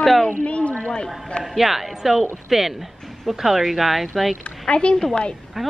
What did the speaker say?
So His mane's white. Yeah, so Finn. What color, you guys? Like, I think the white.